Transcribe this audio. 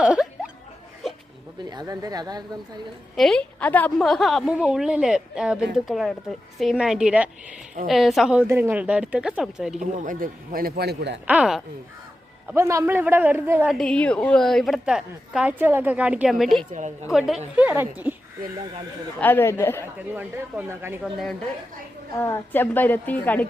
അപ്പൊ പിന്നെ അതെന്താ അതാണ് സംസാരിക്കണം? ഏയ്, അത് അമ്മൂമ്മ ഉള്ളില് ബന്ധുക്കളുടെ അടുത്ത്, സീമ ആന്റിയുടെ സഹോദരങ്ങളുടെ അടുത്തൊക്കെ സംസാരിക്കുന്നു. ഇത് പിന്നെ ഫോണിൽ കൂടെ. ആ, അപ്പൊ നമ്മളിവിടെ വെറുതെ ദാണ്ട് ഈ ഇവിടുത്തെ കാഴ്ചകളൊക്കെ കാണിക്കാൻ വേണ്ടി കൊണ്ട് ഇറക്കി. ഇതെല്ലാം കാണിച്ചു കൊടുക്കും. അതെ തന്നെ. തെങ്ങുണ്ട്, കൊന്ന കണിക്കൊന്നയുണ്ട്. ആ, ചെമ്പരത്തി, കണി.